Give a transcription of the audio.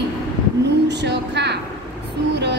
નુસખા. સુર.